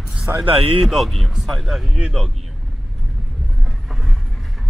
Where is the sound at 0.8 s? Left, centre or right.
Centre.